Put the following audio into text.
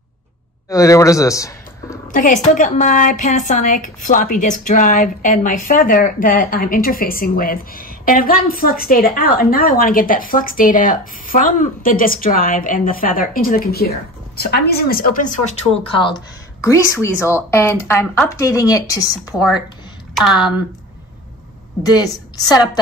What is this? Okay, I still got my Panasonic floppy disk drive and my Feather that I'm interfacing with. And I've gotten flux data out, and now I want to get that flux data from the disk drive and the Feather into the computer. So I'm using this open source tool called Greaseweazle, and I'm updating it to support this setup.